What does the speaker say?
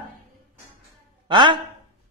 Ha?